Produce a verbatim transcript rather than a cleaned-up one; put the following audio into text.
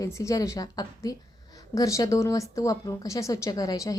पेन्सिलच्या रेषा अगदी घरच्या दोन वस्तू वापरून कशा स्वच्छ करायच्या.